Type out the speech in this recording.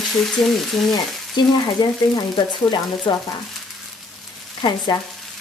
吃精米精面。今天海娟分享一个粗粮的做法，看一下。